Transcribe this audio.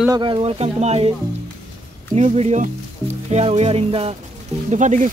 Hello guys, welcome to my new video. Here we are in the Duphadighi.